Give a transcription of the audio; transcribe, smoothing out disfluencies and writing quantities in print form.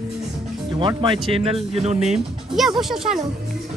You want my channel, you know name? Yeah, what's your channel?